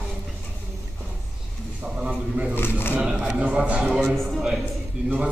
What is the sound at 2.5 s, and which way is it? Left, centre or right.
Speech, left.